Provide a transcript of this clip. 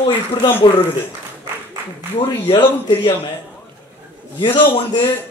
இப்படி தான் போல் இருக்குது, ஒரு இளவும் தெரியாம ஏதோ வந்து.